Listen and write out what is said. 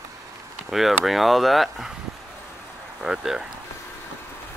We gotta bring all that right there.